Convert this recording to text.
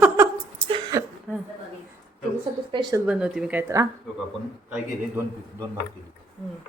तुझ्यासाठी स्पेशल बनवते मी काय तर हा. बघ, आपण काय केले, दोन दोन भाग केले.